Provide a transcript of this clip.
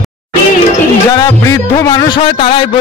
যারা বৃদ্ধ মানুষ হয় তারাই।